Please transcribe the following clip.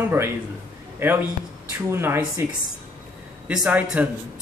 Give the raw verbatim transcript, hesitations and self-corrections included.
Number is L E two nine six. This item.